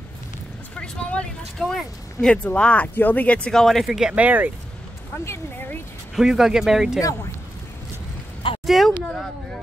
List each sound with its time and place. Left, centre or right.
0.7 s speech: centre
3.6 s speech: centre
4.1 s speech: centre
5.2 s speech: left
6.1 s speech: centre
8.6 s speech: centre